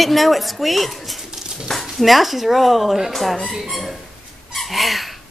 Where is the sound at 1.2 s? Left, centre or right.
Centre.